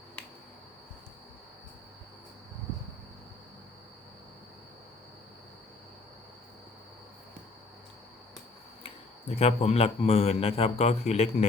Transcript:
นะครับผมหลักหมื่นนะครับก็คือเลข